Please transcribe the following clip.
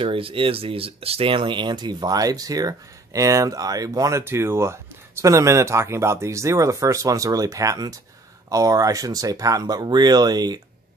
Series is these Stanley Antivibes here, and I wanted to spend a minute talking about these. They were the first ones to really patent, or I shouldn't say patent, but really